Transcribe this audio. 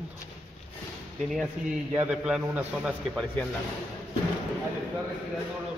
Tenía así ya de plano unas zonas que parecían lagunas. Al estar retirando los